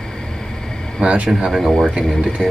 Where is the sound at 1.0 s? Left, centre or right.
Right.